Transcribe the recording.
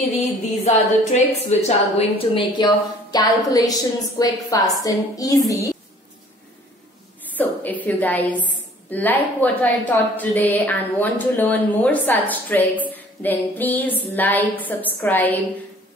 These are the tricks which are going to make your calculations quick, fast and easy. So if you guys like what I taught today and want to learn more such tricks, then please like, subscribe.